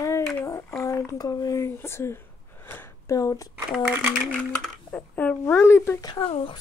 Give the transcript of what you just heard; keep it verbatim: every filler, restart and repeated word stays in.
Today I'm going to build um, a really big house.